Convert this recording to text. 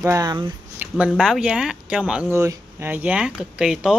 Và mình báo giá cho mọi người, giá cực kỳ tốt.